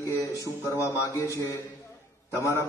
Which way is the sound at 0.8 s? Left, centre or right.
Left.